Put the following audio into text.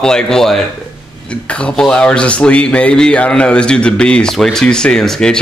Like what? A couple hours of sleep, maybe? I don't know. This dude's a beast. Wait till you see him. Skate.